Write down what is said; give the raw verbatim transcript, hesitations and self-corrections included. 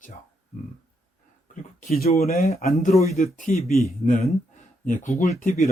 음. 그리고 기존의 안드로이드 티비는 예, 구글 티비.